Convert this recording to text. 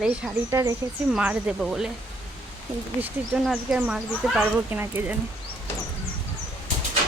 এই শাড়িটা রেখেছি মার দেবো বলে, কিন্তু বৃষ্টির জন্য আজকে আর মার দিতে পারবো কিনা কে জানে।